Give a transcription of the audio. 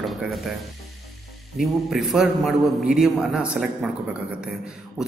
ಮಾಡಬೇಕಾಗತ್ತೆ. ನೀವು ಪ್ರಿಫರ್ ಮಾಡುವ ಮೀಡಿಯಮ್ ಅನ್ನು ಸೆಲೆಕ್ಟ್ ಮಾಡ್ಕೋಬೇಕಾಗತ್ತೆ.